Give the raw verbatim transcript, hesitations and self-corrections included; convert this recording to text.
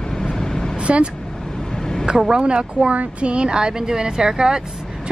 Since Corona quarantine, I've been doing his haircuts.